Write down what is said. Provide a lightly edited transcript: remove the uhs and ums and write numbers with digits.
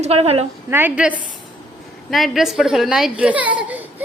করে ফেলো, night dress, night dress পরে ফেলো, night dress.